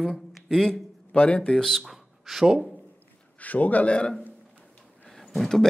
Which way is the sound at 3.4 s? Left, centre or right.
Left.